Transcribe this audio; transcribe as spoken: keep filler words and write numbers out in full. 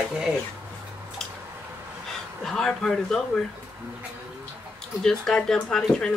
Hey. The hard part is over. We just got done potty training.